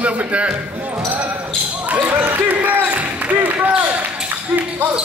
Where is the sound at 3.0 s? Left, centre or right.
Right.